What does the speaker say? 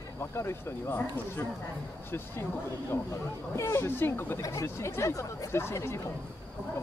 分かる人には出身国だけが分かる。出身国っていうか出身地方。